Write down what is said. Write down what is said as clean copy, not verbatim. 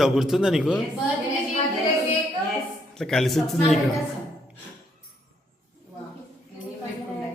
గుర్తుందా నీకు? ఇట్లా కలిసి వచ్చింది నీకు.